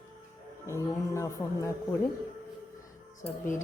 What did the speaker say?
এই ওড়না ফোড়না করে সব বেরিয়ে।